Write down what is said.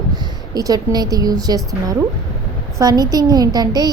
ఈ చెట్టుని అయితే యూజ్ చేస్తున్నారు. ఫన్నీ థింగ్ ఏంటంటే,